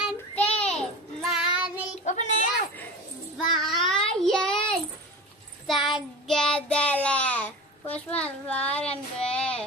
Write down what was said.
అంటే మాణిక్య వాయే తగ్గదల పుష్ప వారంబే.